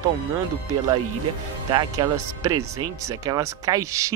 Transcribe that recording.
Spawnando pela ilha, tá? Aquelas presentes, aquelas caixinhas.